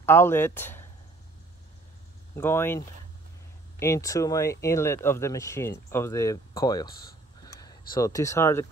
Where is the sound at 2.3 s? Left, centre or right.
Centre.